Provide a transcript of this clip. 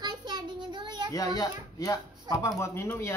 Kasih adiknya dulu ya. Iya. Papa buat minum ya.